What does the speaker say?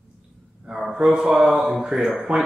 our profile and create a point.